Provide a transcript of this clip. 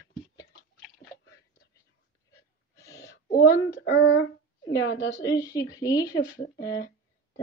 Und ja, das ist die Gleiche.